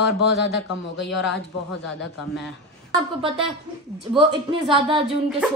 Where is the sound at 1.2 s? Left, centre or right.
Left.